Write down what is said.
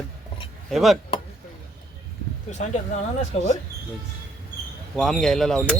हे बघ. तू सांगितलं अननस खबर. वाम घ्यायला लावले.